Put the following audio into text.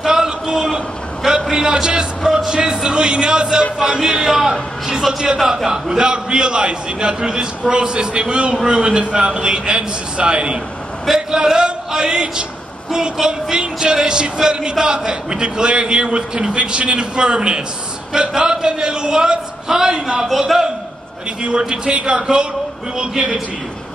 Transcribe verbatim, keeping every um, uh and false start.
Calcul că prin acest proces ruinează familia și societatea. Without realizing that through this process they will ruin the family and society. Declarăm aici cu convingere și fermitate We declare here with conviction and firmness că dacă ne luați haina, vă dăm. That if you were to take our coat, we will give it to you.